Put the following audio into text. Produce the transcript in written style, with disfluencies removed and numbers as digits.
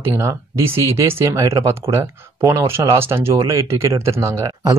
பார்த்தீங்கன்னா டிசி இதே சேம் ஹைதராபாத் கூட போன வருஷம் லாஸ்ட் 5 ஓவரில் 8 விக்கெட் எடுத்திருந்தாங்க. அது.